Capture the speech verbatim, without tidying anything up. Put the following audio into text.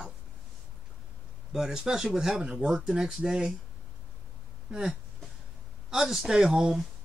But especially with having to work the next day, eh, I'll just stay home.